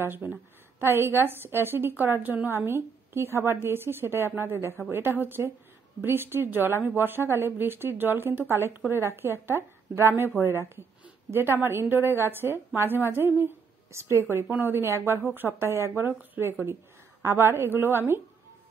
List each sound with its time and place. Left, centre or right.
0.0 s a woman's voice: right